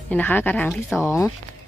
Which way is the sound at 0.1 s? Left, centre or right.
Centre.